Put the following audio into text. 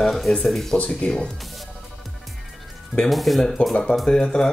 Ese dispositivo. Vemos que por la parte de atrás.